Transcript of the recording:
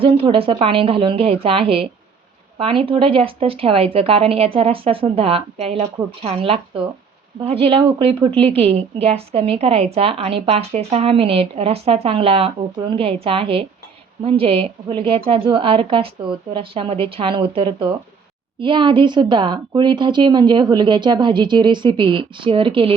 अजून थोडंसं पाणी घालून घ्यायचं आहे. पाणी थोडं जास्तच ठेवायचं, कारण याचा रस्सासुद्धा प्यायला खूप छान लागतो. भाजीला उकळी फुटली की गॅस कमी करायचा आणि 5 ते 6 मिनिट रस्सा चांगला उकळून घ्यायचा आहे. म्हणजे हुलग्याचा जो अर्क असतो तो रश्श्यामध्ये छान उतरतो. याआधीसुद्धा कुळिथाची म्हणजे हुलग्याच्या भाजीची रेसिपी शेअर केली.